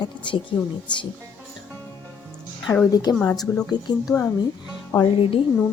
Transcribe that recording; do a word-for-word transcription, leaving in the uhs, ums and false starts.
ছেঁকেও নিচ্ছি। আর ওইদিকে মাছগুলোকে কিন্তু আমি অলরেডি নুন।